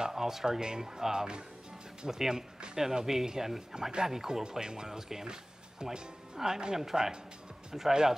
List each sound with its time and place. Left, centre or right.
0.1 s speech: centre